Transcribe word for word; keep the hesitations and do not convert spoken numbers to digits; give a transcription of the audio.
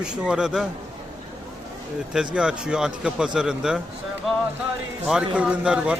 Üç numarada e, tezgah açıyor antika pazarında. Harika ürünler var.